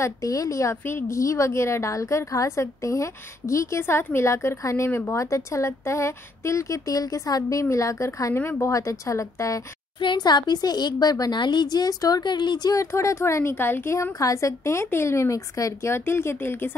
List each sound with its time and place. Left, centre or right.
0.0 s a woman's voice: left
9.9 s speech: left
12.7 s a woman's voice: left
14.2 s a woman's voice: left